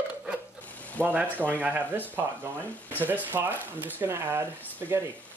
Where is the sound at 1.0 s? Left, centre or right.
Centre.